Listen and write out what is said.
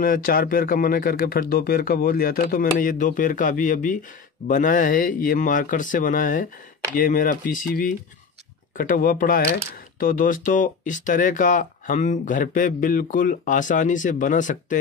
4 पैर का मना करके फिर 2 पैर का बोल दिया था, तो मैंने ये 2 पैर का अभी अभी बनाया है, ये मार्कर से बनाया है। ये मेरा पीसीबी कटा हुआ पड़ा है। तो दोस्तों इस तरह का हम घर पे बिल्कुल आसानी से बना सकते हैं।